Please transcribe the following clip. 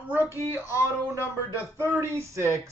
Rookie auto number to 36.